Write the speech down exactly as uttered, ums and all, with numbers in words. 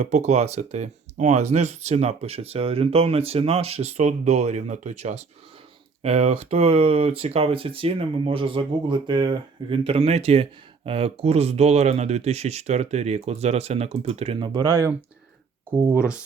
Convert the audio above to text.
Поклацати. О, знизу ціна пишеться. Орієнтовна ціна шістсот доларів на той час. Е, Хто цікавиться цінами, може загуглити в інтернеті е, курс долара на дві тисячі четвертий рік. От зараз я на комп'ютері набираю курс.